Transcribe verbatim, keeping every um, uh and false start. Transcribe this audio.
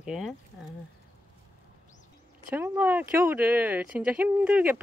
이게. 어. 정말 겨울을 진짜 힘들게.